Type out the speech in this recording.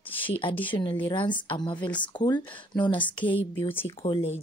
She additionally runs a Marvel school known as K Beauty College.